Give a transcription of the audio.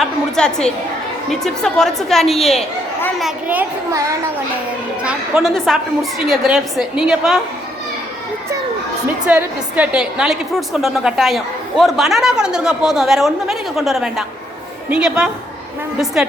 சாப்பிட்டு முடிச்சாச்சு. நீ சிப்ஸை குறைச்சிக்கா. நீயே. நான் கிரேப்ஸ் பனானா கொண்டு வந்து சாப்பிட்டு கொண்டு வந்து சாப்பிட்டு முடிச்சிட்டீங்க கிரேப்ஸு. நீங்கப்பா? மிச்சரு, பிஸ்கட்டு. நாளைக்கு ஃப்ரூட்ஸ் கொண்டு வரணும் கட்டாயம். ஒரு பனானா கொண்டு வந்துருங்க போதும், வேறு ஒன்றுமே நீங்கள் கொண்டு வர வேண்டாம். நீங்கப்பா? பிஸ்கட்.